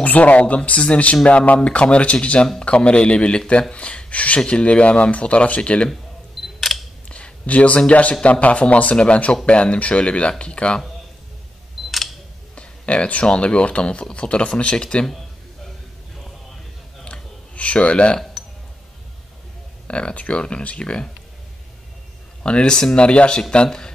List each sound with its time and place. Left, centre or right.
0.0 s speech: left
6.4 s camera: centre
7.1 s speech: left
11.8 s camera: centre
12.5 s speech: left
17.0 s a sound: left
19.9 s speech: left
22.4 s speech: left